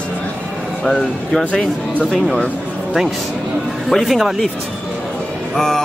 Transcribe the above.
Well, do you want to say something or thanks? What do you think about Lift?